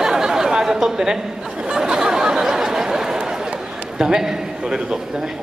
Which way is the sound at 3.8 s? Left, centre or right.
Centre.